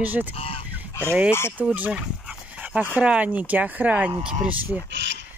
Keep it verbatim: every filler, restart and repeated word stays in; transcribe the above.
Бежит. Рейка тут же. Охранники, охранники пришли.